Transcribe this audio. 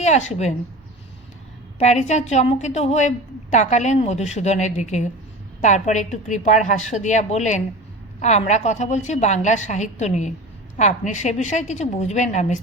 আসবেন। প্যারীচাঁদ চমকিত হয়ে তাকালেন মধুসূদনের দিকে। তারপর একটু কৃপার হাস্য দিয়া বললেন, আমরা কথা বলছি বাংলা সাহিত্য নিয়ে, আপনি সে বিষয়ে কিছু বুঝবেন না।